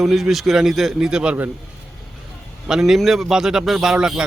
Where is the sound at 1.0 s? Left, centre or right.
Centre.